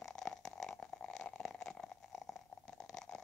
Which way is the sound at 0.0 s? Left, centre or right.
Centre.